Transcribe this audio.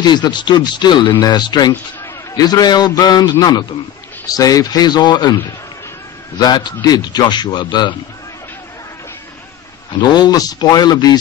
Cities that stood still in their strength, Israel burned none of them, save Hazor only. That did Joshua burn. And all the spoil of these